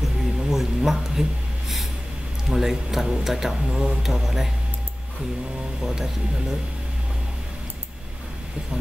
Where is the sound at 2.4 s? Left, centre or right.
Centre.